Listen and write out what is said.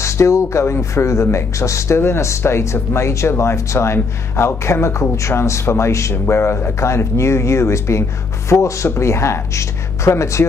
Still going through the mix, are still in a state of major lifetime alchemical transformation where a kind of new you is being forcibly hatched prematurely.